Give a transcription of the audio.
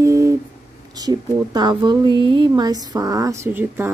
Tipo, tava ali mais fácil de estar.